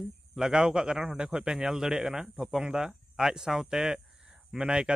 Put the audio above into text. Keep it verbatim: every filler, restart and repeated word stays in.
लगाव का कना नोडे खोय पे नेल दाड़ेयाᱜ कना ठोपंग दा आज सावते मेनाय।